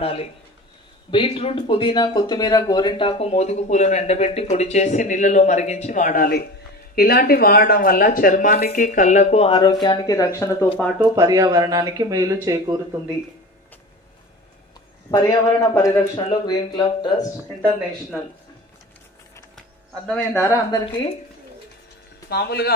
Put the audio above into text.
వాడాలి. బీట్రూట్, పుదీనా, కొత్తిమీర, గోరింటాకు, మోదుగు పూలను ఎండబెట్టి పొడి చేసి నీళ్ళలో మరిగించి వాడాలి. ఇలాంటి వాడడం వల్ల చర్మానికి, కళ్ళకు, ఆరోగ్యానికి రక్షణతో పాటు పర్యావరణానికి మేలు చేకూరుతుంది. పర్యావరణ పరిరక్షణలో green club trust international. అర్థమైందారా అందరికీ? మామూలుగా.